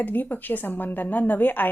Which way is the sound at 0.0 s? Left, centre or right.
Left.